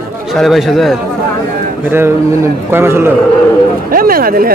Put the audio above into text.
22,500। এটা কয় মাস হলো? মেলা দিন।